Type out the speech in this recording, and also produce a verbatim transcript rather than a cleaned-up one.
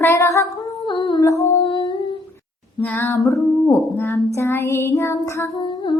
ครรักลุ่มหลง งามรูปงามใจงามทั้ง